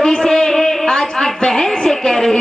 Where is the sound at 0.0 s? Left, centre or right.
Centre.